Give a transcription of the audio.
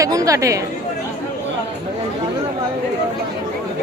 সেগুন কাঠে।